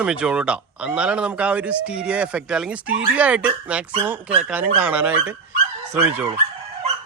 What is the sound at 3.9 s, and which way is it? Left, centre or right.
Speech, centre.